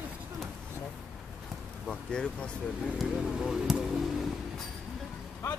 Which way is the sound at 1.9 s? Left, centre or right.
Centre.